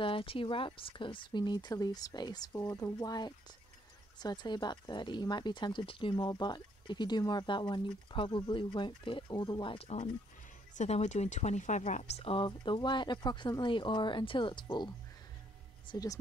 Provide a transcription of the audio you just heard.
30 wraps because we need to leave space for the white. So I'd say about 30. You might be tempted to do more, but if you do more of that one, you probably won't fit all the white on. So then we're doing 25 wraps of the white approximately, or until it's full. So just